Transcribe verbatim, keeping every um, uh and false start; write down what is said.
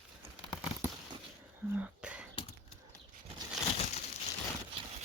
От.